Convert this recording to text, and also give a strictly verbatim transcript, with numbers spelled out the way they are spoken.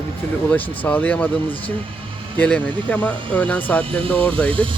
Bir türlü ulaşım sağlayamadığımız için gelemedik ama öğlen saatlerinde oradaydık.